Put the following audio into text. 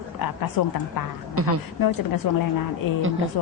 กระทรวงต่างๆนะคะไม่ว่าจะเป็นกระทรวงแรงงานเองกระทรวง